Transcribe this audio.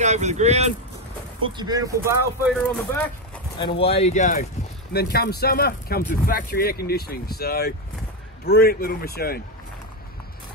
Over the ground, hook your beautiful bale feeder on the back, and away you go. And then come summer, comes with factory air conditioning. So brilliant little machine.